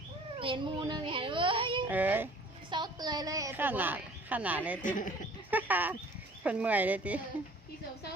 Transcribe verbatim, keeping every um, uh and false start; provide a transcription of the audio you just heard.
เห็นหมูนึงเห็นเว้ย เอ้ย เศร้าเตยเลย ขนาดขนาดเลยติ เพิ่นเมื่อยเลยติ พี่เสริมเศร้า